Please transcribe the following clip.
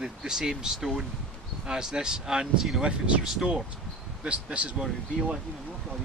The same stone as this, and you know, if it's restored, this is what it would be like. You know, look at all.